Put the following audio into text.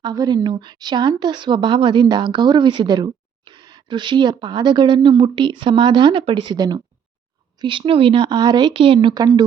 ಅವರನ್ನು ಶಾಂತ ಸ್ವಭಾವದಿಂದ ಗೌರವಿಸಿದರು. ಋಷಿಯ ಪಾದಗಳನ್ನು ಮುಟ್ಟಿ ಸಮಾಧಾನಪಡಿಸಿದನು. ವಿಷ್ಣುವಿನ ಆರೈಕೆಯನ್ನು ಕಂಡು.